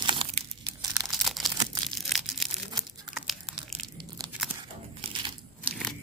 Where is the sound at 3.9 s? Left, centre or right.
Centre.